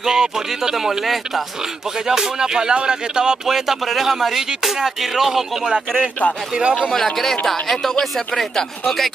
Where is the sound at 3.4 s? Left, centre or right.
Centre.